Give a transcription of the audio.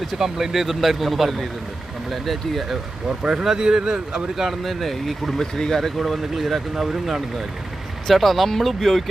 വിളിച്ച് കംപ്ലൈന്റ് ചെയ്തിട്ടുണ്ടായിരുന്നു എന്ന് പറഞ്ഞു. ചെയ്തിട്ടുണ്ട്. കംപ്ലൈൻറ്റ് കോർപ്പറേഷൻ അധികൃതർ അവർ കാണുന്നത് തന്നെ, ഈ കുടുംബശ്രീക്കാരൊക്കെ ഇവിടെ വന്ന് ക്ലിയറാക്കുന്ന അവരും കാണുന്നത് തന്നെ. ചേട്ടാ, നമ്മൾ ഉപയോഗിക്കുന്ന